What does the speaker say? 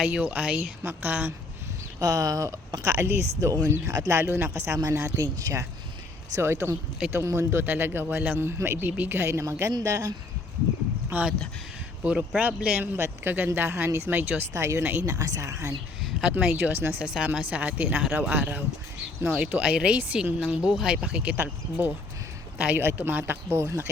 Tayo ay makaalis doon at lalo na kasama natin siya. So itong mundo talaga walang maibibigay na maganda at puro problem, but kagandahan is may Diyos tayo na inaasahan at may Diyos na sasama sa atin araw-araw. No, ito ay racing ng buhay, pakikitakbo. Tayo ay tumatakbo.